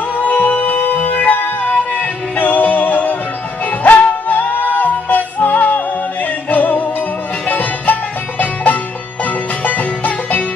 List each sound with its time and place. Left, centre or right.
0.2 s music: left